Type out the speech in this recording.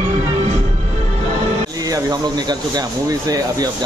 चलिए, अभी हम लोग निकल चुके हैं मूवी से। अभी अब।